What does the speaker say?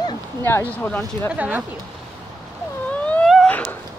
No, just hold on to that for now. I love you.